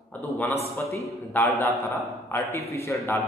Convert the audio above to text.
ಅದು ವನಸ್ಪತಿ ಡಾಲ್ಡಾ ಥರ, ಆರ್ಟಿಫಿಷಿಯಲ್ ಡಾಲ್ಡಾ.